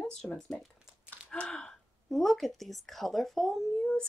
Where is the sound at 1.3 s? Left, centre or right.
Centre.